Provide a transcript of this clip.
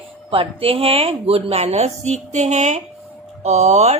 पढ़ते हैं, good manners सीखते हैं और।